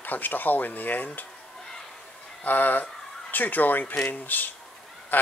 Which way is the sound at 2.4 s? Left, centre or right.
Left.